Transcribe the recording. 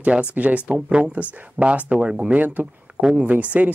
Aquelas que já estão prontas, basta o argumento, convencer.